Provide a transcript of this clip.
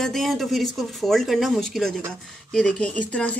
जाते हैं तो फिर इसको फोल्ड करना मुश्किल हो जाएगा। ये देखें इस तरह से।